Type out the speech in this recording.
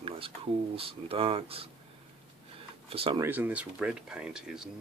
Nice cools and darks. For some reason this red paint is